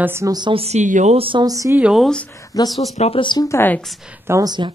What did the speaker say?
Se não são CEOs, são CEOs das suas próprias fintechs. Então, assim, a